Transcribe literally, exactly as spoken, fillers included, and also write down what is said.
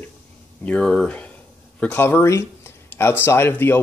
Your recovery outside of the